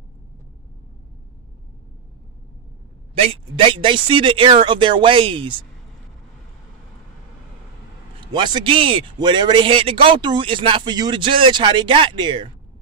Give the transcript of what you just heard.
They see the error of their ways. Once again, whatever they had to go through, it's not for you to judge how they got there.